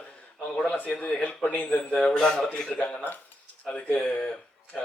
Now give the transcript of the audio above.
அவங்க கூடலாம் சேர்ந்து ஹெல்ப் பண்ணி இந்த விழா நடத்திக்கிட்டு இருக்காங்கன்னா அதுக்கு.